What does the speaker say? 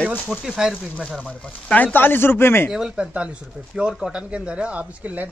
केवल 45 रुपीज में सर हमारे पास, 45 रुपए में, केवल 45 रुपए, प्योर कॉटन के अंदर है। आप इसकी लेंथ।